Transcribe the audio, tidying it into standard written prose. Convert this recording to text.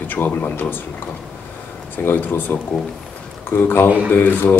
조합을 만들었을까 생각이 들었었고, 그 가운데에서.